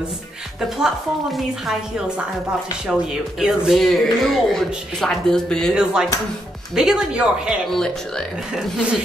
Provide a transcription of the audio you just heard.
The platform on these high heels that I'm about to show you is huge. It's like this big. It's like bigger than your head. Literally.